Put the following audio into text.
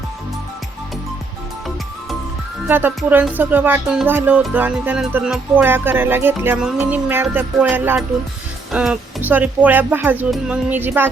तर आता पुरण सगळं वाटून झालं होतं आणि त्यानंतर पोळ्या करायला घेतल्या. मग मी निम्म्या अर्ध्या पोळ्या लाटून, सॉरी, पोळ्या भाजून मग मी जी बाकी.